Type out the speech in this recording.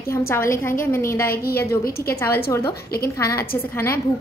कि हम चावल नहीं खाएंगे, हमें नींद आएगी या जो भी, ठीक है चावल छोड़ दो, लेकिन खाना अच्छे से खाना है, भूख।